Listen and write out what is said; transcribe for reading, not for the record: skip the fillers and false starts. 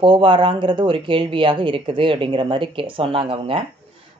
போவாராங்கிறது ஒரு கேள்வியாக இருக்குது அப்படிங்கிற மாதிரி சொன்னாங்க அவங்க.